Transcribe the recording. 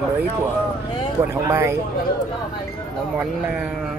Mới của quận Hoàng Mai có món.